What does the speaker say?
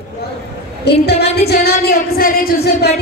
ఇంతమంది జనాన్ని ఒకసారి చూసేపాటి.